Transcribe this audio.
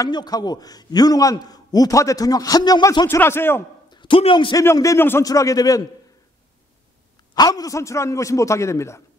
강력하고 유능한 우파 대통령 한 명만 선출하세요. 두 명, 세 명, 네 명 선출하게 되면 아무도 선출하는 것이 못하게 됩니다.